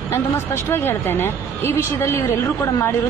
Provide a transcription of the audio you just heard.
ನಾನು ತುಂಬಾ ಸ್ಪಷ್ಟವಾಗಿ ಹೇಳ್ತೇನೆ, ಈ ವಿಷಯದಲ್ಲಿ ಇವರೆಲ್ಲರೂ ಕೂಡ ಮಾಡಿರೋ.